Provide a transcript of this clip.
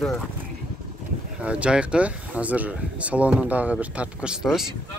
Жайкы, азыр салонун дагы бир тартып көрсөтөбүз.